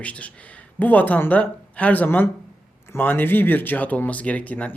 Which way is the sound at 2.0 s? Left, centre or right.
Left.